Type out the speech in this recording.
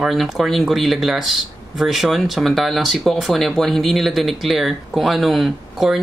Corning Gorilla Glass version. Samantalang si Pocophone F1, hindi nila dineclare kung anong Corning